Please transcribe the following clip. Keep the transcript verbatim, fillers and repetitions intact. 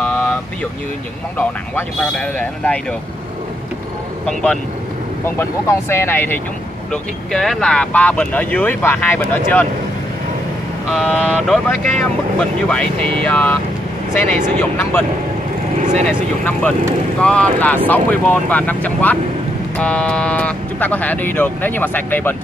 À, ví dụ như những món đồ nặng quá chúng ta có thể để lên đây được. Phần bình, phần bình của con xe này thì chúng được thiết kế là ba bình ở dưới và hai bình ở trên. À, đối với cái mức bình như vậy thì à, xe này sử dụng năm bình. Xe này sử dụng năm bình có là sáu mươi vôn và năm trăm oát. À, chúng ta có thể đi được nếu như mà sạc đầy bình.